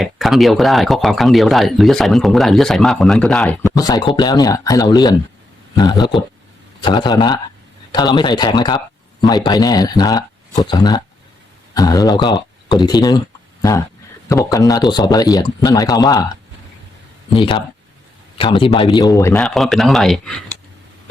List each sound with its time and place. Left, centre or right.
0.0 s speech: centre
17.2 s speech: centre
19.2 s speech: centre